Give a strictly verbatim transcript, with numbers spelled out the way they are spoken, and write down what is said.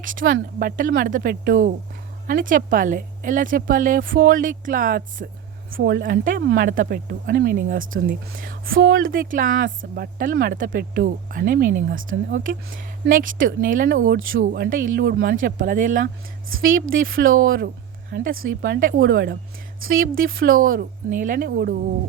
Next one, బట్టలు మడత పెట్టు అని చెప్పాలి. ఎలా చెప్పాలి? Fold the clothes. Fold అంటే మడత పెట్టు అని మీనింగ్ వస్తుంది. Fold the clothes, బట్టలు మడత పెట్టు అనే మీనింగ్ వస్తుంది. ఓకే, నెక్స్ట్ నేలను ఊడ్చు అంటే ఇల్లు ఊడమని చెప్పాలి. అది ఎలా? Sweep the floor. అంటే స్వీప్ అంటే ఊడవడం. Sweep the floor, నేలని ఊడువు.